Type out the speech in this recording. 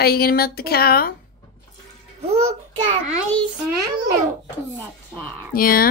Are you going to milk the cow? Look at I am milking the cow. Yeah?